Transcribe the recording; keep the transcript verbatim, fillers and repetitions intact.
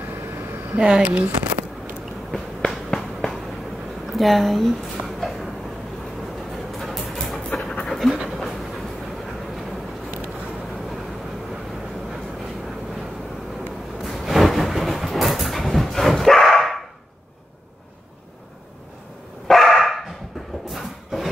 ライ。ライ。